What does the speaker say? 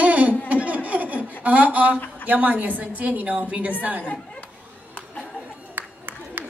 Jamani, asanteni, nawapenda sana.